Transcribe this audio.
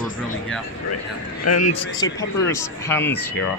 Really, yeah. Great. And so Pepper's hands here